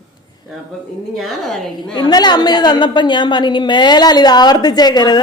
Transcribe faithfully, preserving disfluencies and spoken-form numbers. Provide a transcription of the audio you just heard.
അപ്പം ഇന്ന് ഞാനതാ കഴിക്കുന്നത്. ഇന്നലെ അമ്മ ഇത് തന്നപ്പോ ഞാൻ പറഞ്ഞു, ഇനി മേലാൽ ഇത് ആവർത്തിച്ചേക്കരുത്.